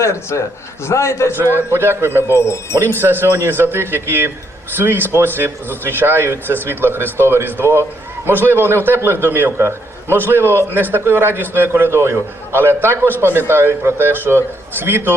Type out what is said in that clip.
Серце. Знаєте, отже, подякуйме Богу. Молімося сьогодні за тих, які в свій спосіб зустрічають це світле Христове Різдво. Можливо, не в теплих домівках, можливо, не з такою радісною колядою, але також пам'ятають про те, що світу